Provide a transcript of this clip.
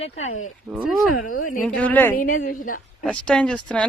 నేను చూడలే. నేనే చూసిన. ఫస్ట్ టైం చూస్తున్నా.